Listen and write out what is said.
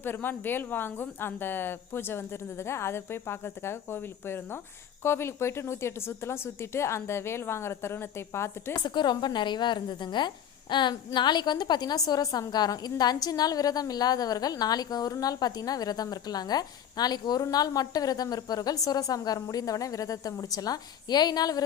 பெருமான் வேல் வாங்கும் அந்த பூஜை வந்து இருந்ததுங்க. அதை போய் பார்க்கறதுக்காக கோவிலுக்கு போயிருந்தோம். கோவிலுக்கு போயிட்டு 108 சுற்றுலாம் சுற்றிட்டு அந்த வேல் வாங்குற தருணத்தை பார்த்துட்டு ரொம்ப நிறைவாக இருந்ததுங்க. நாளைக்கு வந்து பார்த்திங்கன்னா சூரசம்காரம். இந்த 5 நாள் விரதம் இல்லாதவர்கள் நாளைக்கு ஒரு நாள் பார்த்திங்கன்னா விரதம் இருக்கலாங்க. நாளைக்கு ஒரு நாள் மட்டும் விரதம் இருப்பவர்கள் சூரசம்காரம் முடிந்தவுடனே விரதத்தை முடிச்சலாம். 7 நாள்.